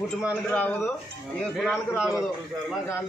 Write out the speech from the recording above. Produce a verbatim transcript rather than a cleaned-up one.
కుటుంబానికి రావదు, ఏ కులానికి రావదు. మాకు.